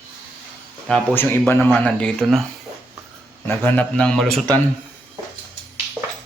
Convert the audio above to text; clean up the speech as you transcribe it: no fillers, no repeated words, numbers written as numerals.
Tapos yung iba naman nandito na. Naghanap ng malusutan.